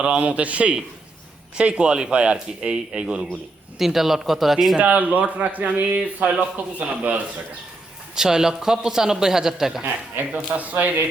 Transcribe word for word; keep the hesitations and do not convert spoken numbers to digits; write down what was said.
রহমতে সেই সেই কোয়ালিফাই আর কি এই এই গরুগুলি। তিনটা লট কত রাখছেন? তিনটা লট রাখছি আমি ছয় লক্ষ পঁচানব্বই হাজার টাকা। ছয় লক্ষ পঁচানব্বই হাজার টাকা। হ্যাঁ, একদম সাশ্রয়ী রেট।